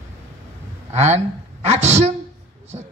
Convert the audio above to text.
And action.